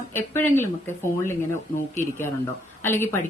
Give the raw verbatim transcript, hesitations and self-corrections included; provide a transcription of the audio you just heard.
എപ്പോഴെങ്കിലുമൊക്കെ ഫോണിൽ ഇങ്ങനെ നോക്കിയിരിക്കാറുണ്ടോ? അല്ലെങ്കിൽ പഠിക്കാൻ?